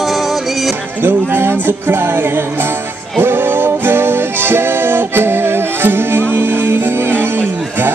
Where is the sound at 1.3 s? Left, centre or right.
Right.